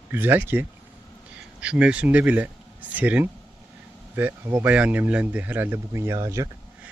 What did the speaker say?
Güzel ki şu mevsimde bile serin ve hava bayağı nemlendi. Herhalde bugün yağacak.